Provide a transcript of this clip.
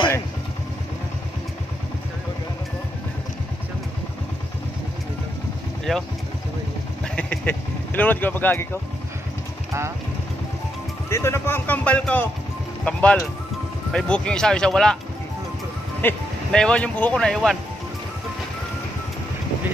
Eh. Ayaw. Ilulod ko pag-agi ko. Ha? Dito na po ang kambal ko. Kambal. May buhok yung isa, isa wala. Naiwan yung buhok ko, naiwan.